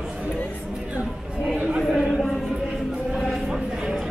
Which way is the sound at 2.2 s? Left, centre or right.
Centre.